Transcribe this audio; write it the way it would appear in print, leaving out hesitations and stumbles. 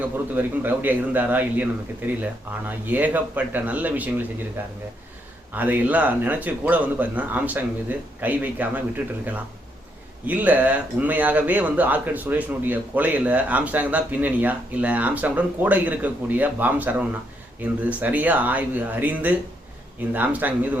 பொறுத்த வரைக்கும் ரவுடியாக இருந்தாரா இல்லையா நமக்கு தெரியல. ஆனால் ஏகப்பட்ட நல்ல விஷயங்கள் செஞ்சுருக்காருங்க. அதையெல்லாம் நினச்சி கூட வந்து பார்த்தீங்கன்னா ஆம்ஸ்ட்ராங் மீது கை வைக்காமல் விட்டுட்டு இருக்கலாம். இல்லை உண்மையாகவே வந்து ஆர்கட் சுரேஷனுடைய கொலையில் ஆம்ஸ்ட்ராங் தான் பின்னணியா, இல்லை ஆம்ஸ்ட்ராங்குடன் கூட இருக்கக்கூடிய பாம் சரவணா என்று சரியாக ஆய்வு அறிந்து இந்த ஆம்ஸ்ட்ராங் மீது.